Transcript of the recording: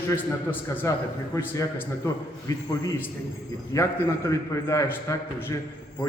Щось на то сказати, тобі хочеться якось на то відповісти. І як ти на то відповідаєш, так ти вже.